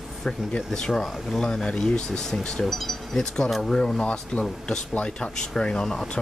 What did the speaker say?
Freaking get this right. I've got to learn how to use this thing still. It's got a real nice little display touchscreen on it, I tell